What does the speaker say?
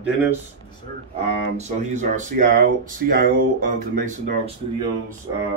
Dennis. Yes, sir. So he's our CIO of the Masondog Studios.